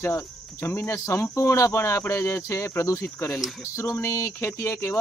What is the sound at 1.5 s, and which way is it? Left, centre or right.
Speech, left.